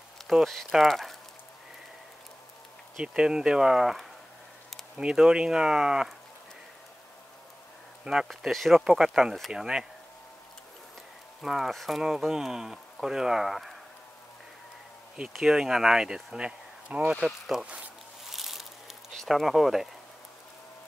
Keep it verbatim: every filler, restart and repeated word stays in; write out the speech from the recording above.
とした時点では緑がなくて白っぽかったんですよね。まあその分これは勢いがないですね。もうちょっと下の方で。